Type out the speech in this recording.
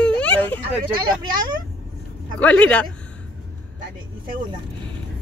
El autito Apretá el choca. embrague. ¿Cuál era? Dale, y segunda.